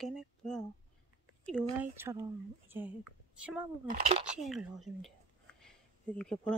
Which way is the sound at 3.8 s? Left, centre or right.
Right.